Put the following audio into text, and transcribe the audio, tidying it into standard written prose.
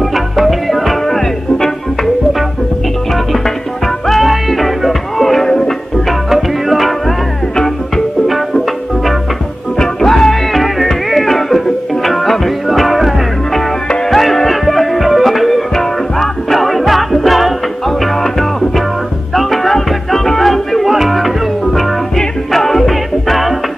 I feel all right. Late in the morning, I feel all right. Late in the evening, I feel all right. Hey, sister. Rock so, rock so. Oh, no, no. Don't tell me what to do. Tiptoe, tiptoe.